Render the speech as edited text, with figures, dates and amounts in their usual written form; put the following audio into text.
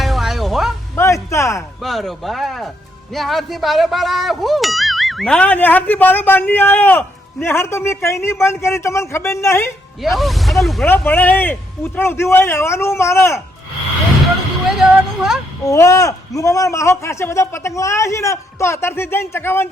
આયો આયો હો. બસ તાર. બરોબર, નિહારથી બારે બાર આયો હું. ના, નિહારથી બારે બાર નહીં આવ્યો. નિહાર તો મેં કઈ નહીં બંધ કરી, તમને ખબર નહીં? એવું? આ તો લુગડા ભળે હે, ઉતરણ ઉધી હોય રહેવાનું મારે. ઉતરણ જુએ જવાનું હા. ઓહો, હું મારા માહો ખાસે બધા પતંગ લાયા છે ને, તો અત્યારથી જઈને ચકાવવાનું.